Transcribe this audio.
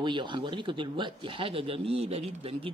وهنوريكم دلوقتي حاجة جميلة جدا جدا.